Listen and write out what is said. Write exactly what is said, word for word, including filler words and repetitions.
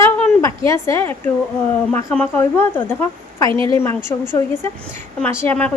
এখন বাকি আছে, একটু মাখা মাখা হইব। তো দেখো, ফাইনালি মাংস মাংস হয়ে গেছে। মাসি আমার।